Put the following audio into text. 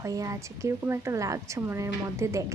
হয়ে আছে, কীরকম একটা লাগছে মনের মধ্যে দেখে।